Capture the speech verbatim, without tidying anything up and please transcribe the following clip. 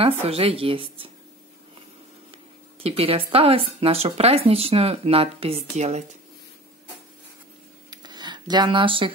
У нас уже есть. Теперь осталось нашу праздничную надпись сделать. Для наших